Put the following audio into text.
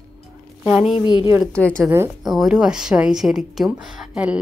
ഞാൻ ഈ വീഡിയോ എടുത്തു വെച്ചത് ഒരു വർഷമായി ശരിക്കും.